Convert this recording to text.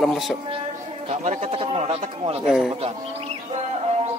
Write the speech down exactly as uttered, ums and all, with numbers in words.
Lemes kok. Gak mereka tekek ngono, tak tekek ngono Eh. kesempatan.